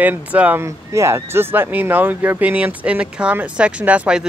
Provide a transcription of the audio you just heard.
And, yeah, just let me know your opinions in the comment section. That's why